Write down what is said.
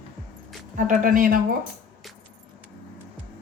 আটাটা নিয়ে নেব।